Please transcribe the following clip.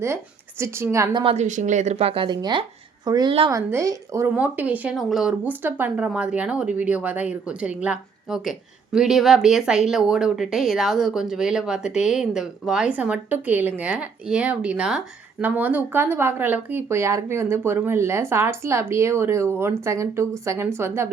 Stitching அந்த மாதிரி விஷயங்களை எதிர்பார்க்காதீங்க. ஃபுல்லாக வந்து ஒரு மோட்டிவேஷன், உங்களை ஒரு பூஸ்டப் பண்ணுற மாதிரியான ஒரு வீடியோவாக தான் இருக்கும், சரிங்களா? ஓகே, வீடியோவை அப்படியே சைடில் ஓட விட்டுட்டு ஏதாவது கொஞ்சம் வேலை பார்த்துட்டே இந்த வாய்ஸை மட்டும் கேளுங்க. ஏன் அப்படின்னா நம்ம வந்து உட்காந்து பார்க்குற அளவுக்கு இப்போ யாருக்குமே வந்து பொறுமை இல்லை. ஷார்ட்ஸில் அப்படியே ஒரு 1 செகண்ட் 2 செகண்ட்ஸ் வந்து அப்படியே.